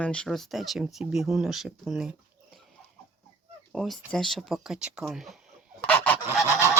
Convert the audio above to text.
Менш росте, чим ці бігуношипуни. Ось це що по качкам.